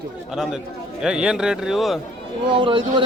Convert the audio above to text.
ಆರಾಮದೈತಿ. ಏನು ರೇಟ್ ರೀ ಇವು? ಅವ್ರು 5.5.